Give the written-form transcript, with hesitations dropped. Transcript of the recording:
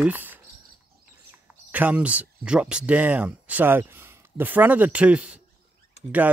Drops down. So the front of the tooth goes.